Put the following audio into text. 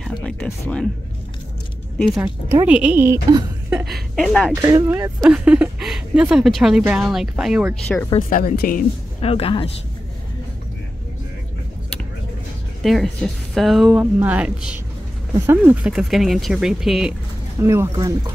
Have like this one. These are 38. Isn't that Christmas? They also have a Charlie Brown like fireworks shirt for 17. Oh gosh. There is just so much. Well, something looks like it's getting into repeat. Let me walk around the